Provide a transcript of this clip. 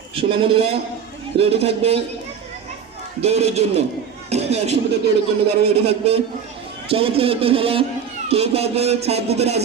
সোনামণিরা রেডি থাকবে দৌড়ের জন্য, 100 মিটার দৌড়ের জন্য তারা রেডি থাকবে। চমৎকার একটা খেলা, কেউ কাউকে ছাড় দিতে রাজি।